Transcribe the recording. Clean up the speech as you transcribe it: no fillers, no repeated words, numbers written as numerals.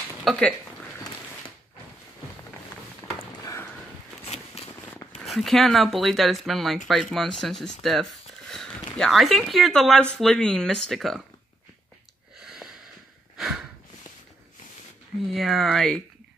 Okay. I cannot believe that it's been like 5 months since his death. Yeah, I think you're the last living Mystica. Yeah, I.